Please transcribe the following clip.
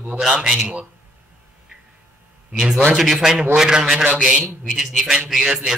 Program anymore. Means once you define void run method again, which is defined previously.